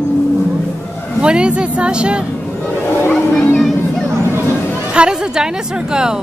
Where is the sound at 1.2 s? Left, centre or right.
Centre.